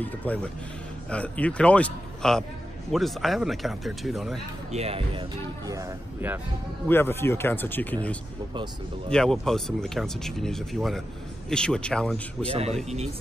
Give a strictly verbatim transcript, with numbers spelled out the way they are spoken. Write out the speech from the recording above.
You can play with. Uh, you can always, uh, what is, I have an account there too, don't I? Yeah, yeah, we, yeah, we have. We have a few accounts that you can use. yeah, We'll post them below. Yeah, we'll post some of the accounts that you can use if you want to issue a challenge with somebody. yeah, If you need